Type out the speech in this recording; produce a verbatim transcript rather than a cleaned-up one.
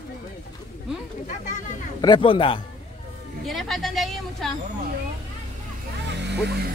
Responda. ¿Quiénes faltan de ahí, mucha?